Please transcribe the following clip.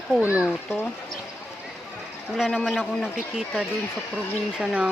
Puno to. Wala naman akong nakikita doon sa probinsya na.